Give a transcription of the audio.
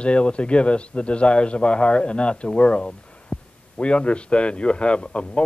Is able to give us the desires of our heart and not the world. We understand you have a